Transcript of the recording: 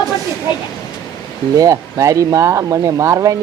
પડતી થઈ જાય. લે, મારી માં મને મારવાની.